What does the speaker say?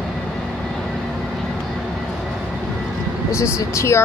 This is the TR.